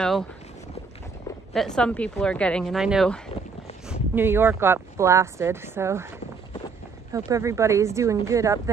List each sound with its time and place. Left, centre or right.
1.5 s a woman's voice: centre